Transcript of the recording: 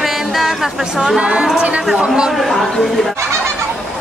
Prendas, las personas chinas de Hong Kong.